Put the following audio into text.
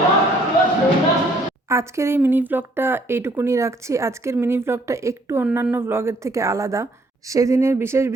আজকের এই মিনি ভ্লগটা এইটুকুনি রাখছি। আজকের মিনি ভ্লগটা একটু অন্যান্য ভ্লগের থেকে আলাদা। সেদিনের বিশেষ।